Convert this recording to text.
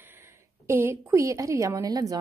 E qui arriviamo nella zona.